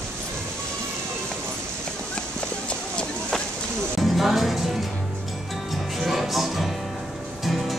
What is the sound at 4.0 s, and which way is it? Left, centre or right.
Music, centre.